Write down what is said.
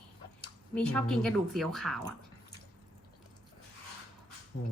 มีชอบกินกระดูกสีขาวๆอ่ะ